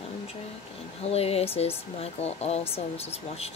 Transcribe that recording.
Soundtrack and hilarious is Michael also just watched.